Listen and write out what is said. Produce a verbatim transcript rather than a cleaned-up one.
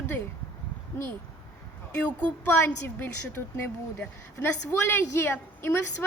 Ні. І окупантів більше тут не буде. В нас воля є, і ми в